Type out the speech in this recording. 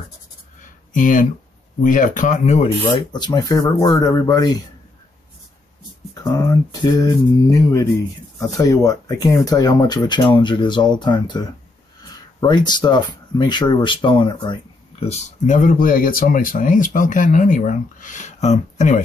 And we have continuity, right? What's my favorite word, everybody? Continuity. I'll tell you what, I can't even tell you how much of a challenge it is all the time to write stuff and make sure you were spelling it right. Because inevitably I get somebody saying, hey, you spelled continuity wrong. Anyway.